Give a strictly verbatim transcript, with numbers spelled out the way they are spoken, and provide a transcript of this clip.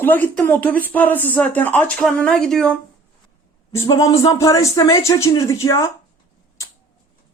Okula gittim, otobüs parası zaten, aç karnına gidiyorum. Biz babamızdan para istemeye çekinirdik ya.